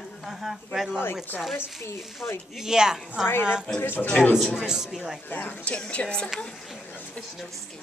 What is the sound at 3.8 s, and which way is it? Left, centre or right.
Speech, left.